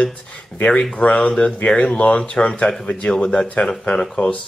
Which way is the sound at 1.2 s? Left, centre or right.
Centre.